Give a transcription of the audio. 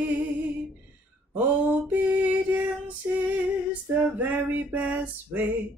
Obedience is the very best way.